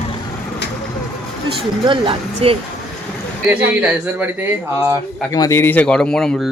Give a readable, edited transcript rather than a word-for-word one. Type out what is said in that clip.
কি সুন্দর লাগছে। গেছি রাজেশের বাড়িতে, আর কাকিমা দিয়ে দিয়েছে গরম গরম।